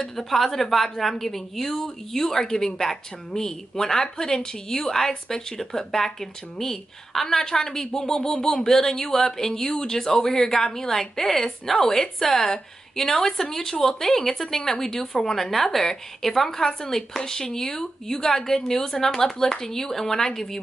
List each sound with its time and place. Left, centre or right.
0.0 s a woman's voice: centre
0.3 s a woman's voice: centre